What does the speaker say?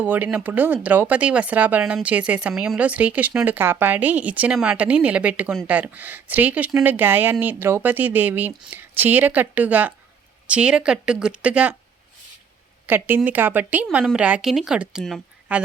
ఓడినప్పుడు ద్రౌపది వస్త్రాభరణం చేసే సమయంలో శ్రీకృష్ణుడు కాపాడి ఇచ్చిన మాటని నిలబెట్టుకుంటారు. శ్రీకృష్ణుడి గాయాన్ని ద్రౌపదీదేవి చీరకట్టు గుర్తుగా కట్టింది కాబట్టి మనం రాఖీని కడుతున్నాం.